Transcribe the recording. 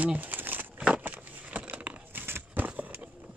Ini.